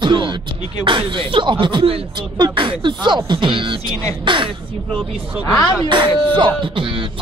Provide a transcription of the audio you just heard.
Y que vuelve a romper otra vez. Así, sin estrés, improviso contra tres.